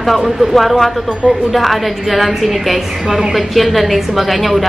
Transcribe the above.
Atau untuk warung atau toko udah ada di dalam sini guys. Warung kecil dan lain sebagainya udah